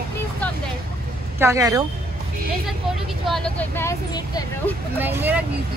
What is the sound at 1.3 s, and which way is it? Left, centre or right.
Speech, centre.